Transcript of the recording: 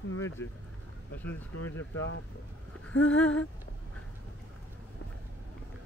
Cum merge? Așa zici că merge pe apă.